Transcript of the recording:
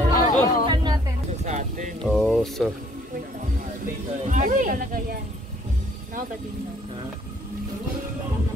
Oo. Oh, so Arte talaga yan. No, but no.